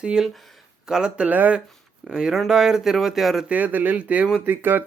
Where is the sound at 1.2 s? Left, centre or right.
Right.